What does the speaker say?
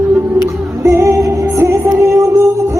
내 세상의 온도가.